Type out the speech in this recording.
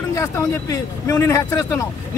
చేస్తామని చెప్పి మేము నిన్ను హెచ్చరిస్తున్నాం.